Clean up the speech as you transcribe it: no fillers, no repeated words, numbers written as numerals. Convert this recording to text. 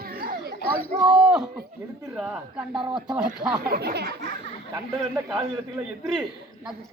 ஐயோ. எழுந்துடுறா. கண்டார ஒத்த வழக்கா. கண்ட என்ன கால் இடத்துல எதிரி. నాకు.